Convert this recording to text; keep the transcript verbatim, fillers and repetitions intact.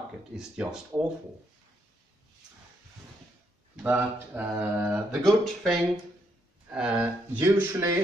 Is just awful. But uh, the good thing, uh, usually.